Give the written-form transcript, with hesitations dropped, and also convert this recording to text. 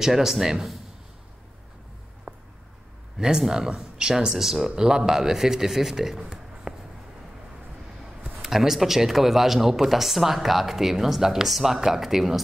Večeras nema. Ne znamo. Šanse su labave, 50-50. Ajmo iz početka, ovo je važna uputa. Svaka aktivnost, dakle svaka aktivnost.